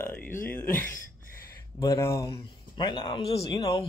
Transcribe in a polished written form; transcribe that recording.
You see? But right now I'm just, you know,